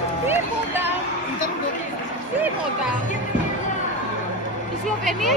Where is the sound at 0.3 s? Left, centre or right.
Centre.